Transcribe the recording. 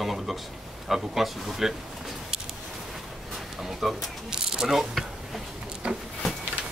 Dans votre box. À vos coins, s'il vous plaît. À mon top. Chrono.